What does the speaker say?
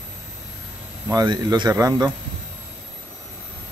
Vamos a irlo cerrando.